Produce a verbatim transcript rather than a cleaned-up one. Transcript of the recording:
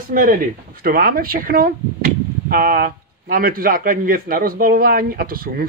Jsme ready. Už to máme všechno a máme tu základní věc na rozbalování a to jsou nůžky.